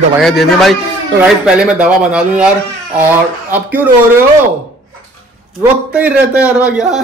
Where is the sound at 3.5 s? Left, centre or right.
Centre.